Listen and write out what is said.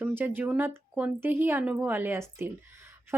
तुमच्या जीवनात कोणतेही अनुभव आले असतील.